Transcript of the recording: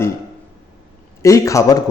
এই খাবারগুলো।